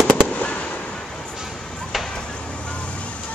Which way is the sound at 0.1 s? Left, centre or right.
Left.